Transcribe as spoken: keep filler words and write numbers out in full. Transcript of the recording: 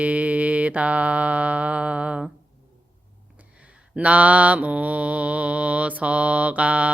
나무 서가.